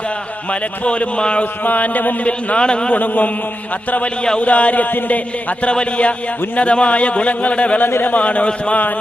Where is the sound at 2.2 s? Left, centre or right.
Left.